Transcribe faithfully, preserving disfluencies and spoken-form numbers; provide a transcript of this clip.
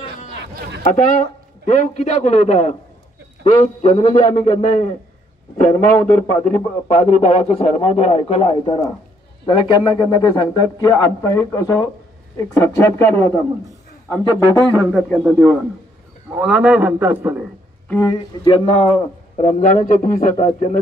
आतां देव कित्याक उलयता? देव जनरली आमी केन्नाय सेरमांव जर पाद्री पाद्री बाबाचो सेरमांव जर आयकलो आयतारा जाल्यार केन्ना केन्ना ते सांगतात की आमकां एक असो एक साक्षात्कार जाता म्हूण. आमचे बोटूय सांगतात केन्ना देवळान, मौलानाय सांगता आसतले की जेन्ना रमजानाचे दीस येतात जेन्ना.